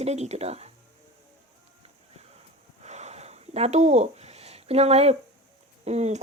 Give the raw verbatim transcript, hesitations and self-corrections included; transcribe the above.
쓰레기들아. 나도 그냥 아예 음.